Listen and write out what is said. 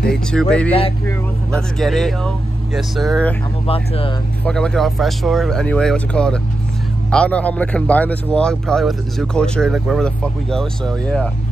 Day two, baby. Back here with another Let's get it. Yes, sir. I'm about to. Fuck, I'm looking all fresh for. Anyway, what's it called? I don't know how I'm gonna combine this vlog, probably with Zoo Culture and like wherever the fuck we go. So yeah.